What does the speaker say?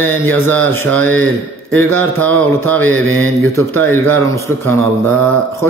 Yazar, şair İlqar Tağıoğlu Tağıyevin YouTube'da İlqar Unuslu kanalında xoş.